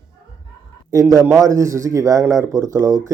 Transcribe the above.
இந்த Maruti Suzuki Wagon R பொறுத்தளவுக்கு.